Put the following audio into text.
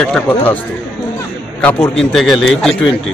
একটা কথা আসতো, কাপড় কিনতে গেলে 80-20।